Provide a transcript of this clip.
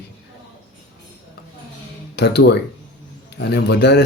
થતું હોય અને વધારે.